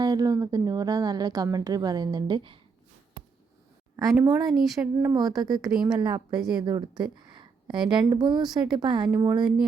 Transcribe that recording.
ആയല്ലോ എന്നൊക്കെ നൂറ നല്ല കമൻട്രി പറയുന്നുണ്ട്. അനുമോൾ അനീഷേട്ടന്റെ മുഖത്തൊക്കെ ക്രീമെല്ലാം അപ്ലൈ ചെയ്ത് കൊടുത്ത് 2-3 ദിവസമായിട്ട് ഇപ്പോൾ അനുമോൾ തന്നെയാണ്.